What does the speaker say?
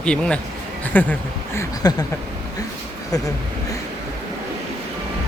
พี่มึงนะ